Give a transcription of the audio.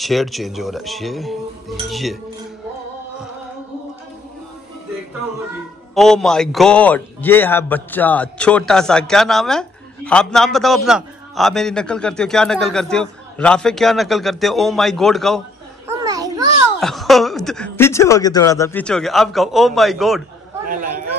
Shade change हो रहा है। ये देखता हूँ अभी। ओ my God, ये है बच्चा छोटा सा, क्या नाम है? आप नाम बताओ अपना। आप मेरी नकल करते हो, क्या नकल करते हो राफे, क्या नकल करते हो? ओ my God कहो। Oh my God. पीछे हो गए, थोड़ा सा पीछे हो गए। आप कहो ओ my God.